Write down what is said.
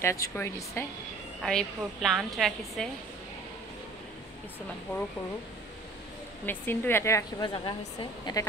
Attach কৰি দিছে। আৰু এইবোৰ প্লাণ্ট ৰাখিছে কিছুমান সৰু সৰু। মেচিনটো ইয়াতে ৰাখিব জেগা হৈছে। ইয়াতে।